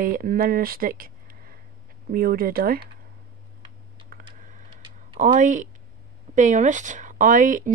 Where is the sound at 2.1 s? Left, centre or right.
Right.